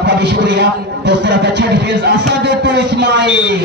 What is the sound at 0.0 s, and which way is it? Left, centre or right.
A man's voice, right.